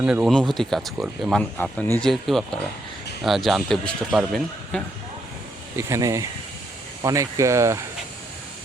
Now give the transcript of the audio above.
অনুভূতি কাজ করবে, আপনার নিজেকেও আপনারা জানতে বুঝতে পারবেন। হ্যাঁ, এখানে অনেক।